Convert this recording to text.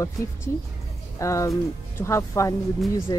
50 to have fun with music.